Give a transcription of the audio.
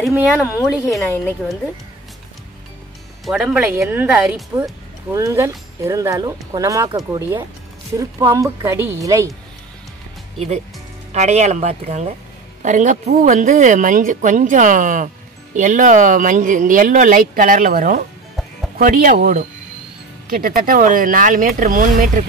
அருமையான மூலிகை நான் இன்னைக்கு வந்து உடம்புல எந்த அரிப்பு புண்கள் இருந்தாலும் குணமாக்கக்கூடிய சிறுபாம்பு கடி இலை இது. அடையாளம் பார்த்துக்காங்க பாருங்க. பூ வந்து மஞ்சள், கொஞ்சம் எல்லோ மஞ்சள், எல்லோ லைட் கலரில் வரும். கொடியாக ஓடும். கிட்டத்தட்ட ஒரு 4 மீட்டர் 3 மீட்டருக்கு.